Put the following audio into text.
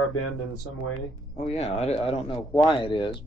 Bend in some way? Oh yeah, I don't know why it is.